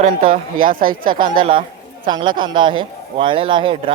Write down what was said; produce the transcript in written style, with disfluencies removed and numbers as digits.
पर्यंत या साईजच्या कांद्याला चांगला कांदा आहे, वाळलेला आहे, ड्राय.